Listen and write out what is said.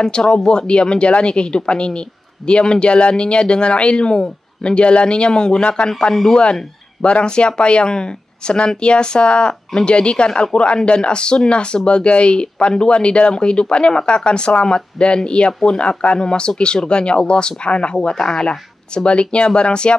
Ceroboh dia menjalani kehidupan ini. Dia menjalaninya dengan ilmu, menjalaninya menggunakan panduan. Barang siapa yang senantiasa menjadikan Al-Quran dan As-Sunnah sebagai panduan di dalam kehidupannya, maka akan selamat dan ia pun akan memasuki surganya Allah Subhanahu wa Ta'ala. Sebaliknya, barang siapa